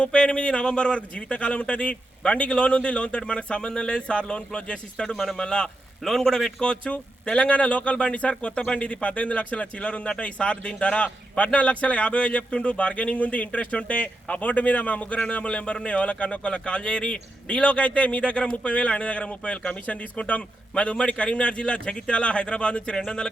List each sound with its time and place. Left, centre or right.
0.0 s a man's voice: left
5.1 s speech: centre
5.4 s speech: centre
6.0 s a man's voice: centre